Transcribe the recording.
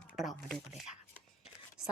เรามาดูกันเลยค่ะ